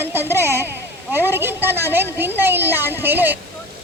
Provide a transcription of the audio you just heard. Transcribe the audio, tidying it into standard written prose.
ಅಂತಂದ್ರೆ ಅವ್ರಿಗಿಂತ ನಾವೇನ್ ಭಿನ್ನ ಇಲ್ಲ ಅಂತ ಹೇಳಿ.